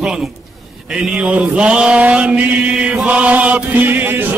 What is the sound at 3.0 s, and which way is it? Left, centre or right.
Chant, centre.